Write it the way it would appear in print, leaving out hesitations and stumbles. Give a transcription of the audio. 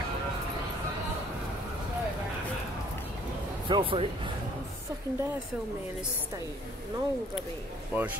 Feel free. You fucking dare film me in this state. No, baby. Well, she